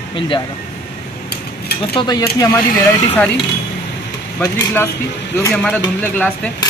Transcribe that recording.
मिल जाएगा। दोस्तों तो ये थी हमारी वेराइटी सारी बजरी ग्लास की, जो भी हमारे धुंधले ग्लास थे।